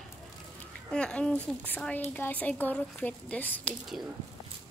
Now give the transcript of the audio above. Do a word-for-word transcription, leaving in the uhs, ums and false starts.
And I'm sorry guys, I gotta quit this video.